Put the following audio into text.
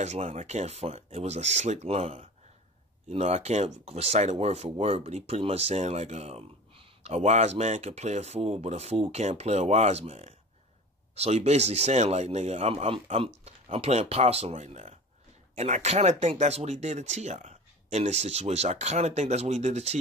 Line. I can't front. It was a slick line. You know, I can't recite it word for word, but he pretty much saying like, a wise man can play a fool, but a fool can't play a wise man. So he basically saying like, nigga, I'm playing possum right now. And I kind of think that's what he did to T.I. in this situation. I kind of think that's what he did to T.I.